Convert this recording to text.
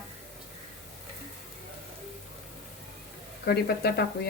कढीपत्ता टाकूया.